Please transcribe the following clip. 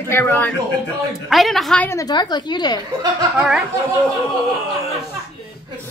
Camera on. I didn't hide in the dark like you did. All right.